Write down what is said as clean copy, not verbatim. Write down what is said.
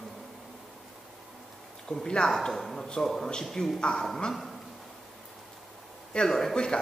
Compilato, non so, per una CPU ARM, e allora in quel caso